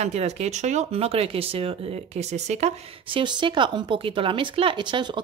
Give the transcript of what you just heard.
Cantidad que he hecho yo, no creo que se seca. Si os seca un poquito la mezcla, echáis.